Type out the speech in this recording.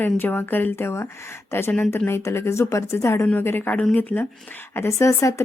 जेव्हा करेल तेव्हा. त्याच्यानंतर नाही तर लगेच दुपारचं झाडून वगैरे काढून घेतलं. आता सहसा तर.